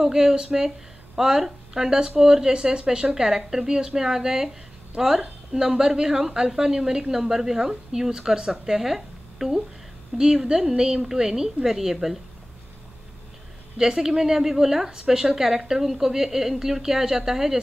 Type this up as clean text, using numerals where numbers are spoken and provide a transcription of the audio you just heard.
हो गए उसमें, और अंडरस्कोर जैसे स्पेशल कैरेक्टर भी उसमें आ गए, और नंबर भी हम alpha numeric number भी हम यूज़ कर सकते हैं to give the name to any variable. जैसे कि मैंने अभी बोला स्पेशल कैरेक्टर उनको भी इंक्लूड किया जाता है।